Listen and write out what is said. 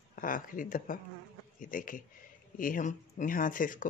आखिरी दफ़ा। ये देखें, ये हम यहाँ से इसको।